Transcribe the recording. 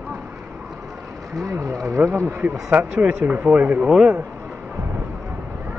A river, my feet were saturated before I even own it.